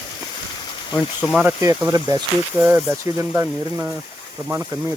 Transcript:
ಒಂದು ಸುಮಾರು ಐತಿ. ಯಾಕಂದ್ರೆ ಬ್ಯಾಸ್ಗೆ ದಿನದಾಗ ನೀರಿನ ಪ್ರಮಾಣ ಕಮ್ಮಿ.